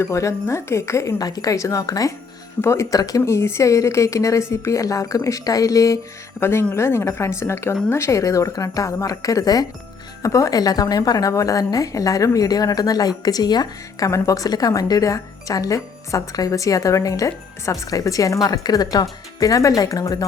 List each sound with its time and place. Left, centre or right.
0.0 s speech: left
1.2 s speech: left
2.6 s speech: left
2.9 s speech: left
3.2 s speech: left
6.4 s speech: left
14.1 s speech: left